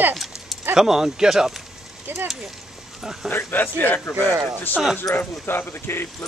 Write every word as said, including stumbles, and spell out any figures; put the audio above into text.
Come on, get up. Get up here. There, that's the acrobat. It just swings around from the top of the cave, flips.